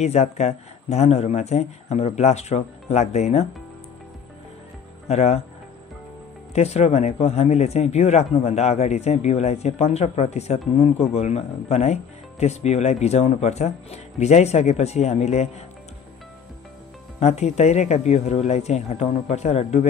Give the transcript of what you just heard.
यी जातका धानहरूमा चाहिँ हाम्रो ब्लास्ट रोग लाग्दैन। र तेस्रो भनेको हामीले चाहिँ बिउ राख्नुभन्दा अगाडि चाहिँ बिउलाई चाहिँ 15% नुनको घोलमा बनाई त्यस बिउलाई भिजाउनुपर्छ। भिजाइसकेपछि हामीले माथि तैरेका बिउहरूलाई चाहिँ हटाउनुपर्छ र डुबे।